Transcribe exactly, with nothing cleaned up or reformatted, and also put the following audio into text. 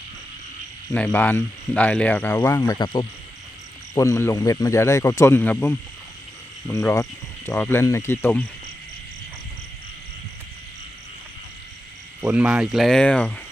ในบ้านได้แล้วก็ว่างไปครับผม ปนมันลงเม็ดมันจะได้ก็จนครับผม บนรถจอบเล่นในขี้ตม ฝนมาอีกแล้ว